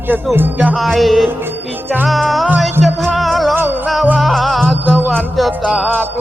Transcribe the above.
จะสุขใจ พี่ชายจะพาล่องนาวาสวรรค์จะตาก